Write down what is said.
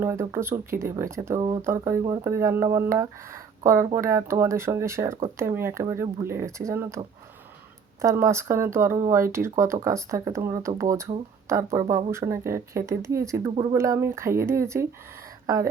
হয়তো প্রচুর খিদে পেয়েছে। তো তরকারি মরকারি রান্না বান্না করার পরে আর তোমাদের সঙ্গে শেয়ার করতে আমি একেবারে ভুলে গেছি, জানো তো। তার মাঝখানে তো আরও ওয়াইটির কত কাজ থাকে তোমরা তো বোঝো। তারপর বাবু সোনাকে খেতে দিয়েছি, দুপুরবেলা আমি খাইয়ে দিয়েছি। আর।